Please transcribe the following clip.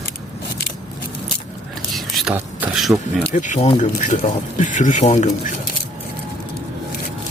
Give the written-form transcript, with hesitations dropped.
Hiç taş yok mu ya? Hep soğan gömmüşler abi. Bir sürü soğan gömmüşler.